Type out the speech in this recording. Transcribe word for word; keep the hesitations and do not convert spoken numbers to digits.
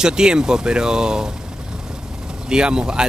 Tiempo, pero digamos, al